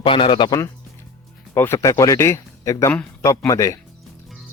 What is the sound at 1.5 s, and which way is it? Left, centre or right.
Speech, left.